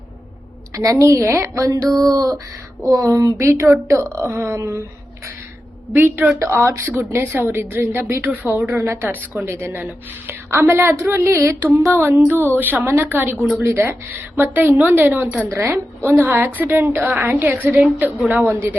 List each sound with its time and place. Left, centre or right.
0.7 s a woman's voice: right
2.0 s a woman's voice: right
5.9 s a woman's voice: right
6.4 s a woman's voice: right
6.8 s a woman's voice: right
8.6 s a woman's voice: right
15.4 s a woman's voice: right
15.7 s a woman's voice: right